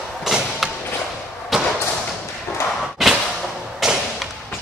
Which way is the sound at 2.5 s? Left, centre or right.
Left.